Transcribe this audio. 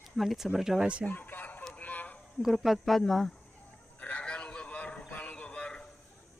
Молиться Браджаваси. Гурупад Падма.